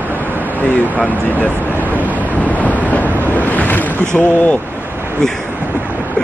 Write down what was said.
っていう感じですね。びっくりした。